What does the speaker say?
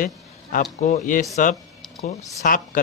आपको ये सब को साफ कर।